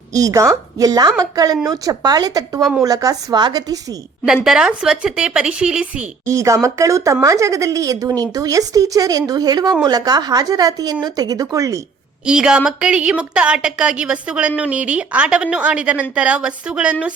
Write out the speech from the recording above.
ಈಗ ಎಲ್ಲಾ ಮಕ್ಕಳನ್ನು ಚಪ್ಪಾಳೆ ತಟ್ಟುವ ಮೂಲಕ ಸ್ವಾಗತಿಸಿ. ನಂತರ ಸ್ವಚ್ಛತೆ ಪರಿಶೀಲಿಸಿ. ಈಗ ಮಕ್ಕಳು ತಮ್ಮ ಜಾಗದಲ್ಲಿ ಎದ್ದು ನಿಂತು "ಎಸ್ ಟೀಚರ್" ಎಂದು ಹೇಳುವ ಮೂಲಕ ಹಾಜರಾತಿಯನ್ನು ತೆಗೆದುಕೊಳ್ಳಿ. ಈಗ ಮಕ್ಕಳಿಗೆ ಮುಕ್ತ ಆಟಕ್ಕಾಗಿ ವಸ್ತುಗಳನ್ನು ನೀಡಿ. ಆಟವನ್ನು ಆಡಿದ ನಂತರ ವಸ್ತುಗಳನ್ನು.